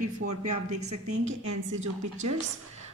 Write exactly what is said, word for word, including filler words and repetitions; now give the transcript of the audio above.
Four पे आप देख सकते हैं कि एन से जो पिक्चर्स।